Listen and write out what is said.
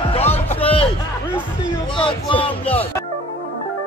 Country! We see you, country.